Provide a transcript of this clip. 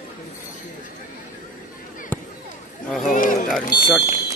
ওহো, দারুণ শট।